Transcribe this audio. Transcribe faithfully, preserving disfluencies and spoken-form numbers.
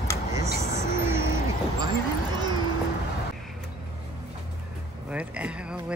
Let's see. Come on in here. What out?